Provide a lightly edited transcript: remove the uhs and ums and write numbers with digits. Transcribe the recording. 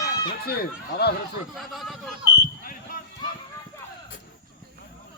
그렇지. 나가, 그렇지.